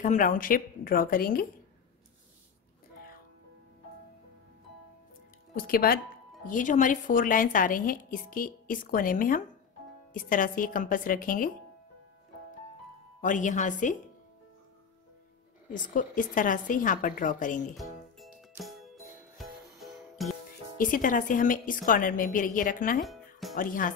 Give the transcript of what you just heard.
हम round shape draw करेंगे। उसके बाद ये जो हमारी 4 लाइंस आ रही हैं इसके इस कोने में हम इस तरह से ये कंपास रखेंगे और यहाँ से इसको इस तरह से यहाँ पर ड्रॉ करेंगे। इसी तरह से हमें इस कॉर्नर में भी ये रखना है और यहाँ।